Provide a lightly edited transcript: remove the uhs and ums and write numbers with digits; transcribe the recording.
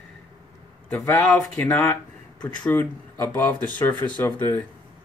The valve cannot protrude above the surface of the